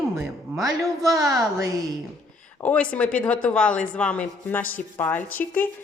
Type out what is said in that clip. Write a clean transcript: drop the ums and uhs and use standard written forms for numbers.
Ми малювали. Ось ми підготували з вами наші пальчики.